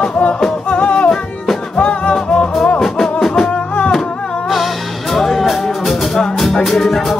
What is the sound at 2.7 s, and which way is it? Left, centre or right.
Music, centre.